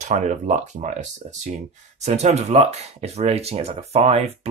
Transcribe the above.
Tiny bit of luck, you might assume. So in terms of luck, it's rating it as like a 5.